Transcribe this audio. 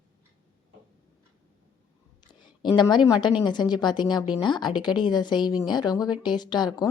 இந்த மாதிரி மட்டன் நீங்கள் செஞ்சு பார்த்தீங்க அப்படின்னா அடிக்கடி இதை செய்வீங்க, ரொம்பவே டேஸ்ட்டாக இருக்கும்.